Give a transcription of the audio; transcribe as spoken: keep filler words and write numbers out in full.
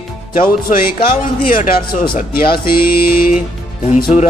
ચૌદસો એકાવનથી અઢારસો સત્યાસી, ધનસુરા.